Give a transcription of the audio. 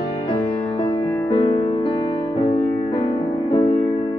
(no speech)